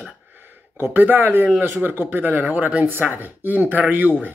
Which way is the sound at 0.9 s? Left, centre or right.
Right.